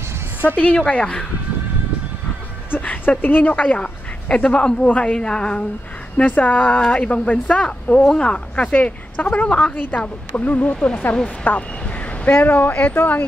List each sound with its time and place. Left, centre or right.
0.7 s speech: left
2.8 s speech: left
5.1 s a woman's voice: centre
6.1 s speech: left
6.8 s speech: left
9.8 s speech: left
12.3 s speech: left